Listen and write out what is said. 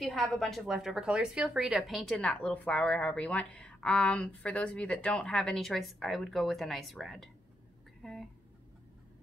If you have a bunch of leftover colors, feel free to paint in that little flower however you want. For those of you that don't have any choice, I would go with a nice red. Okay.